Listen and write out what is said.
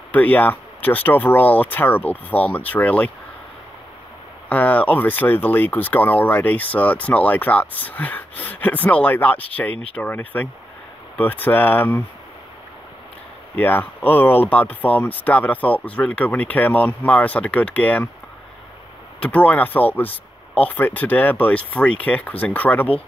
But yeah, just overall a terrible performance, really. Obviously the league was gone already, so it's not like that's changed or anything. But yeah, overall a bad performance. David, I thought, was really good when he came on. Mahrez had a good game. De Bruyne, I thought, was off it today, but his free kick was incredible.